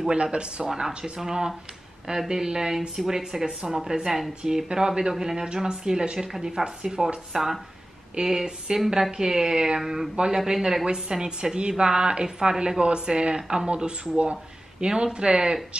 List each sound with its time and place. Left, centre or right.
0.0 s speech: right
0.7 s speech: centre
7.3 s speech: centre